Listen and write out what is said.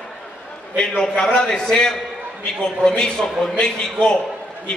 En lo que habrá de ser mi compromiso con México y